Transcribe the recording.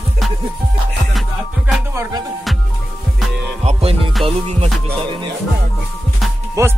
Aturkan tuh baru datang. Apa ini? Talubin masih besar ini. Bos.